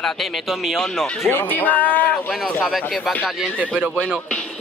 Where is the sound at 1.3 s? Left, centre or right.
Left.